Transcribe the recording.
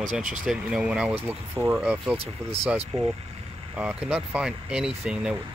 Was interested, you know, when I was looking for a filter for this size pool, could not find anything that